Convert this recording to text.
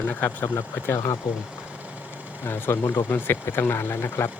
นะครับสำหรับพระเจ้าห้าพระองค์ ส่วนมณฑปนั้นเสร็จไปตั้งนานแล้วนะครับ